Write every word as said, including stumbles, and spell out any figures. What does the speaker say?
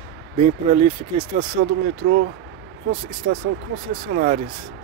Bem por ali fica a estação do metrô, estação Concessionárias.